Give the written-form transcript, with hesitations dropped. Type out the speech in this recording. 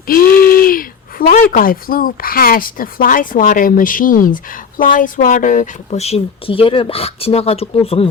Fly Guy flew past the fly swatter machines. Fly swatter machine 기계를 막 지나가지고.